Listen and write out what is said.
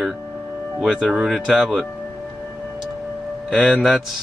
with a rooted tablet. And that's